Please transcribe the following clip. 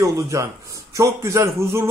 Olacaksın. Çok güzel, huzurlu.